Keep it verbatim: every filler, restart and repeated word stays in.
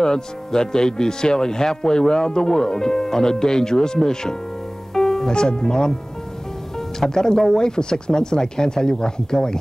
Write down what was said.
Parents that they'd be sailing halfway round the world on a dangerous mission. And I said, Mom, I've got to go away for six months and I can't tell you where I'm going.